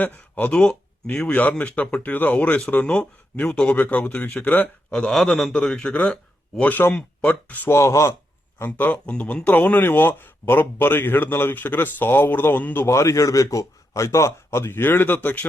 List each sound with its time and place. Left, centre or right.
0.0 s a man's voice: left; by 5.5 s centre
5.5 s speech: centre
7.7 s a man's voice: left
12.8 s a man's voice: left